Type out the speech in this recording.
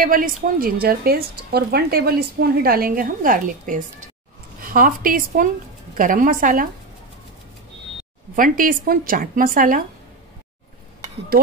Table spoon ginger paste और 1 table spoon ही डालेंगे हम garlic paste. Half tea spoon garam masala, 1 teaspoon chaat masala, 2